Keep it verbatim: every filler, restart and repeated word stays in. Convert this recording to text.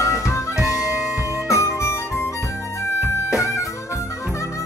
(no speech)